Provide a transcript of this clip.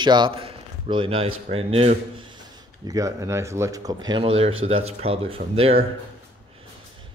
Shop, really nice, brand new. You got a nice electrical panel there, so that's probably from there.